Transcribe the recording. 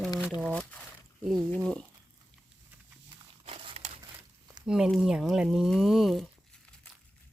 หนึ่งดอก หลีอยู่นี่ แม่นหยังล่ะนี่